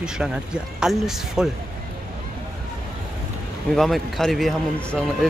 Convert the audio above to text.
Die Schlange hat hier alles voll. Und wir waren mit dem KDW, haben uns dann